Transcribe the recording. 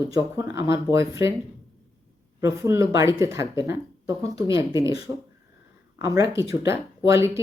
যখন আমার বয়ফ্রেন্ড প্রফুল্ল বাড়িতে থাকবে না, তখন তুমি একদিন এসো, আমরা কিছুটা কোয়ালিটি।